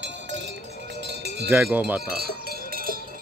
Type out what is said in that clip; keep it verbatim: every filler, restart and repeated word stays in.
जय गौ माता।